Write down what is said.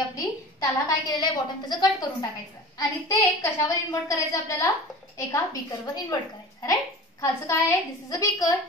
आपली, त्याला काय केलेलं आहे? बॉटम त्याचं कट करून टाकायचं आणि ते कशावर इन्व्हर्ट करायचं आपल्याला? एका बीकरवर इन्व्हर्ट करायचं, राईट? खालचं काय आहे? This is a beaker.